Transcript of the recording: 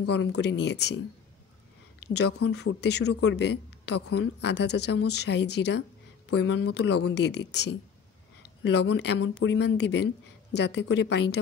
গরম করে নিয়েছি। যখন ফুটতে শুরু করবে তখন আধা চা চামচ শাহি জিরা, পরিমাণ মতো লবণ দিয়ে দিচ্ছি। লবণ এমন পরিমাণ দিবেন যাতে করে পানিটা